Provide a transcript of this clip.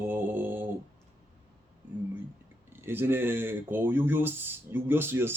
예전에 고 유교수.